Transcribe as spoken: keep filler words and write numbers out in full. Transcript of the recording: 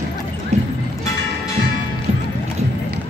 (no speech)